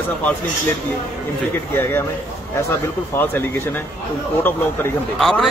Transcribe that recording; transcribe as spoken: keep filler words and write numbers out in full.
ऐसा फाल्सली इम्प्लीकेट किए इम्प्लीकेट किया गया हमें, ऐसा बिल्कुल फॉल्स एलिगेशन है, तो court of law करेगी हम देखें। आपने।